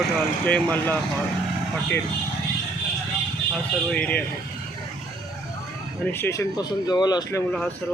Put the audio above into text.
Hall, जय Malhar hotel, हा सर्व area आहे आणि स्टेशनपासून जवळ असल्यामुळे हा सर्व.